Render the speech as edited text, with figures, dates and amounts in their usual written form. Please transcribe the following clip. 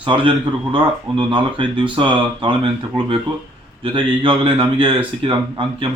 ಸಾರ್ವಜನಿಕರು ಕೂಡ ಒಂದು 4-5 ದಿವಸ ತಾಳ್ಮೆಯನ್ನು ತಗೊಳ್ಬೇಕು. ಜೊತೆಗೆ ಈಗಾಗಲೇ ನಮಗೆ ಸಿಕ್ಕಿದ ಅಂಕಿಅಂಶ.